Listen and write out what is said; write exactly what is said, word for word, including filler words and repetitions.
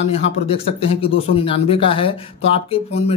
यहाँ पर देख सकते हैं कि दो सौ निन्यानवे का है। तो आपके फ़ोन में।